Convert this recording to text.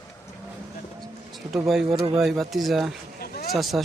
ছোট ভাই, বড় ভাই, ভাতিজা, চাচা।